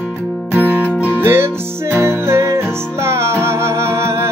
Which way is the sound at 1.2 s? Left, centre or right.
Right.